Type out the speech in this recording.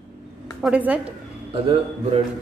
What is that? അത് bread.